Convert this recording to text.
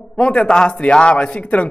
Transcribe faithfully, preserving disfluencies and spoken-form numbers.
Vamos tentar rastrear, mas fique tranquilo.